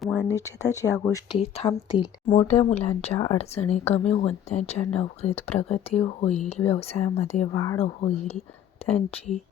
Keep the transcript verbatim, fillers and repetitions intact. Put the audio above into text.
त्यामुळे निश्चितच या गोष्टी थांबतील. मोठ्या मुलांच्या अडचणी कमी होऊन त्यांच्या नोकरीत प्रगती होईल, व्यवसायामध्ये वाढ होईल, त्यांची.